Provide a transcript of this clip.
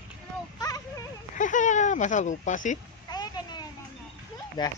Lupa. Masa lupa sih? Ayo deh nenek-nenek. Dah.